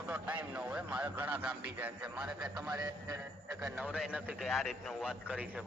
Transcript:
તો ટાઈમ ન હોય, મારે ઘણા કામ બીજા છે. મારે કઈ તમારે કઈ નવરાઈ નથી કે આ રીતની હું વાત કરી શકું.